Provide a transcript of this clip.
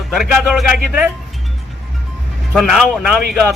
ದರ್ಗಾದೊಳಗಾಗಿದ್ರೆ, so ನಾವೀಗ.